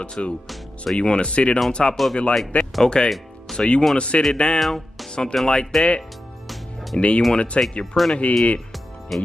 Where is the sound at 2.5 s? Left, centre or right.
Left.